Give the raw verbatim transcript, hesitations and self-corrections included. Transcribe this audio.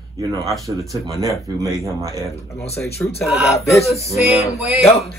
You know, I should have took my nephew, made him my editor. I'm gonna say Truthteller got bitches. The same way. No,